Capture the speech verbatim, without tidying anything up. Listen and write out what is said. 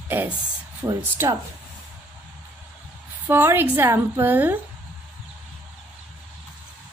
S, full stop. For example,